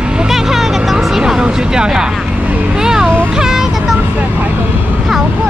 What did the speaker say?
我刚才看到一个东西跑东西掉下来。没有，我看到一个东西跑过。